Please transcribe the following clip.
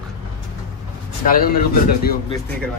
डालेगा तो मेरे को ब्लर कर दियो, बेइज्जती नहीं करवानी।